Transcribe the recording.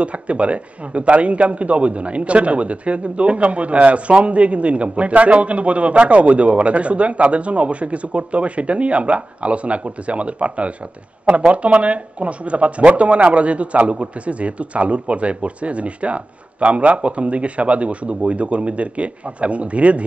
থাকতে পারে, কিন্তু তার ইনকাম কিন্তু অবৈধ না, ইনকাম কিন্তু বৈধ, সে কিন্তু শ্রম দিয়ে কিন্তু ইনকাম করতেছে, টাকাও বৈধভাবে পাঠাচ্ছে। সুতরাং তাদের জন্য অবশ্যই কিছু করতে হবে, সেটা নিয়ে আমরা আলোচনা করতেছি আমাদের পার্টনারের সাথে। মানে বর্তমানে কোনো সুবিধা পাচ্ছেন? বর্তমানে আমরা যেহেতু চালু করতেছি, যেহেতু চালুর পর্যায়ে পড়ছে জিনিসটা, তো আমরা প্রথম দিকে সেবা দিব শুধু বৈধ কর্মীদেরকে এবং ধীরে ধীরে।